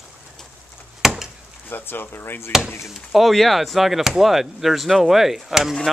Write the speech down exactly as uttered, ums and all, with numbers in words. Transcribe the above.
Is that so if it rains again, you can... Oh yeah, it's not gonna flood. There's no way. I'm not.